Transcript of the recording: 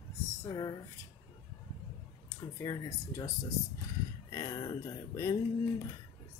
Served in fairness and justice, and I win.